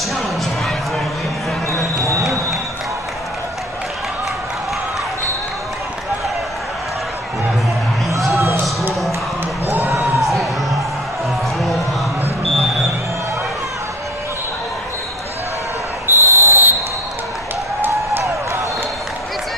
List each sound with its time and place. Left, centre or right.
2.0 s run: right
9.7 s a sound: right
10.2 s music: centre
16.1 s basketball bounce: right